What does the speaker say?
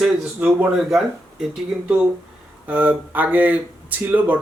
যৌবনের গান, এটি কিন্তু আগে ছিল।